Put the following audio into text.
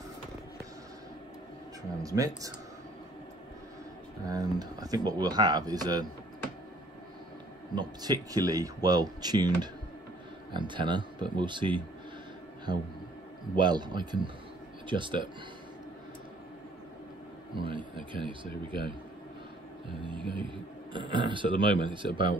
Transmit. And I think what we'll have is a not particularly well tuned antenna, but we'll see how well I can adjust it. Right, okay, so here we go. There you go. So at the moment it's about